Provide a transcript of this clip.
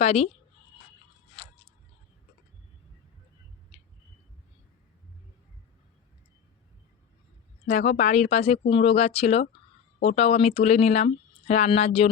পারি। দেখো বাড়ির পাশে কুমড়ো গাছ ছিল, ওটাও আমি তুলে নিলাম রান্নার জন্য।